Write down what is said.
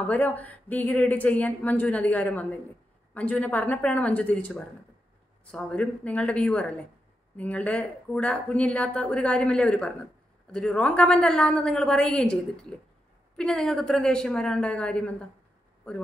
അവരെ ഡീഗ്രേഡ് ചെയ്യാൻ മഞ്ജുവിന് അധികാരം വന്നില്ലേ? മഞ്ജുവിനെ പറഞ്ഞപ്പോഴാണ് മഞ്ജു തിരിച്ചു പറഞ്ഞത്. സോ അവരും നിങ്ങളുടെ വ്യൂവറല്ലേ, നിങ്ങളുടെ കൂടെ കുഞ്ഞില്ലാത്ത ഒരു കാര്യമല്ലേ അവർ പറഞ്ഞത്. അതൊരു റോങ് കമന്റ് അല്ല എന്ന് നിങ്ങൾ പറയുകയും ചെയ്തിട്ടില്ലേ? പിന്നെ നിങ്ങൾക്ക് ഇത്രയും ദേഷ്യം വരാണ്ടായ കാര്യം എന്താ? ഒരു